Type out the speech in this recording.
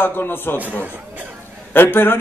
Con nosotros. El peronismo.